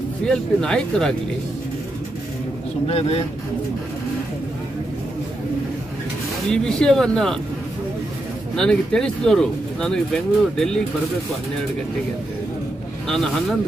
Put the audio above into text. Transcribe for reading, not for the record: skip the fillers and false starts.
CLP ನಾಯಕರಾಗಲಿ, ಈ ವಿಷಯವನ್ನು ನನಗೆ ತಿಳಿಸಿದವರು. ನನಗೆ ಬೆಂಗಳೂರು ಡೆಲ್ಲಿಗೆ ಬರಬೇಕು 12 ಗಂಟೆಗೆ ಅಂತ ಹೇಳಿ ನಾನು 11.